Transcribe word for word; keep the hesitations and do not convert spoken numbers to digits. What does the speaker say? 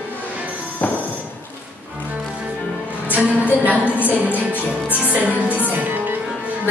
정형화된 라운드 디자인을 탈피한 직선형 디자인.